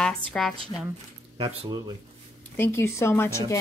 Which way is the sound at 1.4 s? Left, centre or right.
Centre.